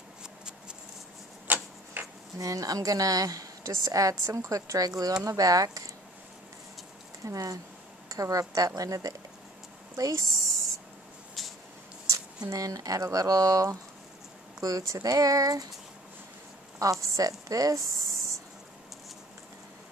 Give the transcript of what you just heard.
And then I'm gonna just add some quick dry glue on the back, kind of cover up that end of the lace, and then add a little glue to there, offset this.